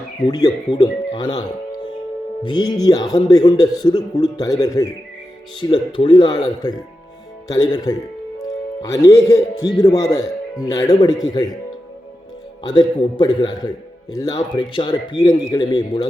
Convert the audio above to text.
முடியக்கூடும். ஆனால் வீங்கிய அகந்தை கொண்ட சிறு குழு தலைவர்கள், சில தொழிலாளர்கள் தலைவர்கள் அநேக தீவிரவாத நடவடிக்கைகள் அதற்கு உட்படுகிறார்கள். எல்லா பிரச்சார பீரங்கிகளுமே.